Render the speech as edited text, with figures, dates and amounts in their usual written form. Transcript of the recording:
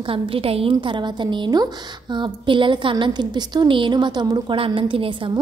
Complete అయిన తర్వాత నేను పిల్లలకి అన్నం తినిపిస్తూ నేను మా తమ్ముడు కూడా అన్నం తినేసాము.